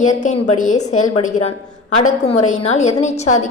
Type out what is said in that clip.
இயற்கையின்படியே செயல்படுகிறான். அடக்குமுறையினால் எதனைச் சாதிக்க